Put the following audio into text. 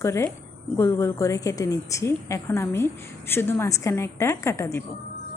করে গোল গোল করে কেটে নিচ্ছি। এখন আমি শুধু মাঝখানে একটা কাটা দিব।